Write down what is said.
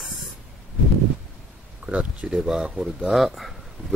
クラッチレバーホルダー、ブ